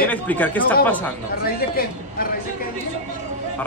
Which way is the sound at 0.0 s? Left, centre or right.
Centre.